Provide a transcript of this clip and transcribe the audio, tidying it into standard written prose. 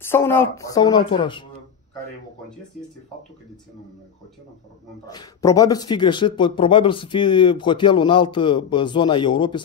Sau în alt oraș. Care o contest este faptul că dețin un hotel în Praga. Probabil să fie greșit, probabil să fie hotelul în altă zonă a Europei.